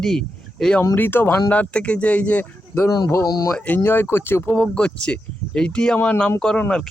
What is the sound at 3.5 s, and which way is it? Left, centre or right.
Speech, centre.